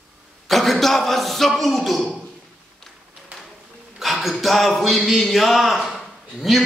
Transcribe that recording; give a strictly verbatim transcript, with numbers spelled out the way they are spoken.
Когда вас забуду? Когда вы меня не